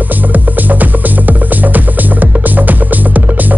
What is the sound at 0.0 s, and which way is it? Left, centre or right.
Music, right.